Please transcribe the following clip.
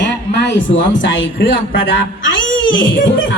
และไม่สวมใส่เครื่องประดับ ไอ้ นี่ผู้เฒ่า